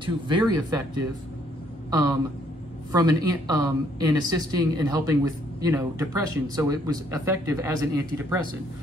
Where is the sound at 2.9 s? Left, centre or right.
Centre.